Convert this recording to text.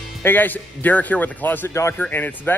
Hey guys, Derek here with the Closet Doctor, and it's that